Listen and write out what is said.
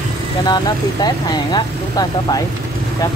Cho nên nó khi test hàng á, chúng ta sẽ phải.